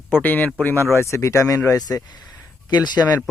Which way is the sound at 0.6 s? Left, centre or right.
Left.